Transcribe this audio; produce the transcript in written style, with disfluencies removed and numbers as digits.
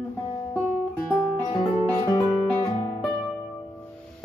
(no speech)